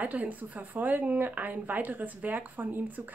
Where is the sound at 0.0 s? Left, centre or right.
Right.